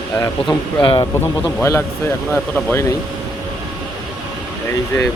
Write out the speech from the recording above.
প্রথম প্রথম ভয় লাগছে, এখন আর এতটা ভয় নেই। এই যে।